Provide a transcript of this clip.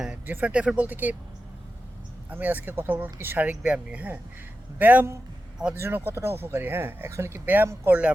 Different টাইপের বলতে কি, আমি আজকে কথা বলবো কি শারীরিক ব্যায়াম নিয়ে। হ্যাঁ, ব্যায়াম আমাদের জন্য কতটা উপকারী। হ্যাঁ, অ্যাকচুয়ালি কি ব্যায়াম করলে।